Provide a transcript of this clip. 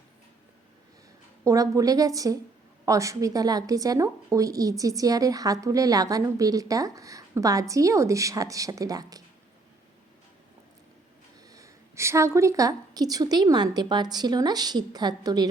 ওরা বলে গেছে অসুবিধা লাগলে যেন ওই ইজি চেয়ারের হাতলে লাগানো বেলটা বাজিয়ে ওদের সাথে সাথে ডাকে। সাগরিকা কিছুতেই মানতে পারছিল না সিদ্ধার্থর।